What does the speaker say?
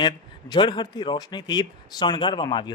ઝળહળતી રોશનીથી શણગારવામાં આવી.